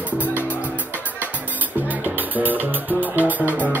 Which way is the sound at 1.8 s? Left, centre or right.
Right.